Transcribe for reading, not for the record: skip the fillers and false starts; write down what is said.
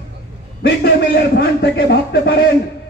Mid day মিলের fund থেকে ভাবতে পারেন।